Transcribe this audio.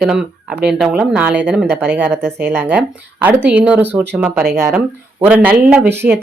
அப்படின்றவங்களும் நாளைய தினம் இந்த பரிகாரத்தை செய்யலாங்க. அடுத்து இன்னொரு சூட்சம பரிகாரம், ஒரு நல்ல விஷயத்தை.